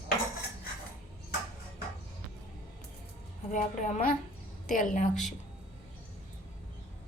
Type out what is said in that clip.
હવે આપણે આમાં તેલ નાખશું.